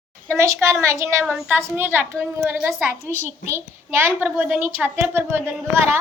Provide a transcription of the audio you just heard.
नमस्कार, माझे नाव ममता सुनील राठोड. मी वर्ग सातवी शिकते. ज्ञान प्रबोधनी छात्र प्रबोधनद्वारा.